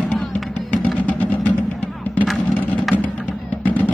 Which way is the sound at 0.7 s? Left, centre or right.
Left.